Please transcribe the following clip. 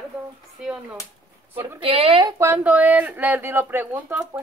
¿Sí o no? ¿Por qué cuando él le lo pregunto, pues?